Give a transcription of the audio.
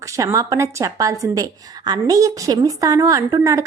క్షమాపణ చెప్పాల్సిందే. అన్నయ్య క్షమిస్తాను అంటున్నాడు.